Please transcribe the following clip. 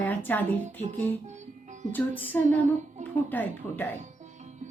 চাঁদের থেকে জ্যোৎস্না নামক ফোঁটায় ফোঁটায়।